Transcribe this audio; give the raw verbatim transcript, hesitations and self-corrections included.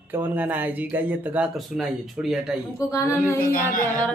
कौन गाना है जी? गाइए तो गा कर सुनाइए, छोड़िए हटाइए। हमको गाना नहीं याद है हमारा।